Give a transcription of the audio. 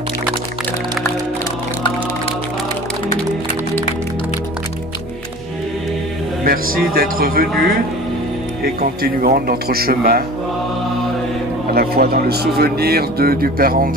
Merci d'être venu et continuons notre chemin, à la fois dans le souvenir du Père André.